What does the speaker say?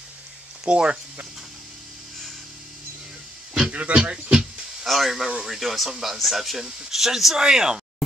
4. Do that right? I don't even remember what we were doing. Something about Inception. Shazam!